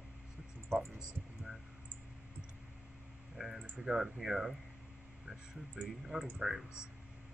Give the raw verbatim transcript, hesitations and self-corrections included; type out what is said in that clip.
Put some buttons on there. And if we go in here, there should be item frames.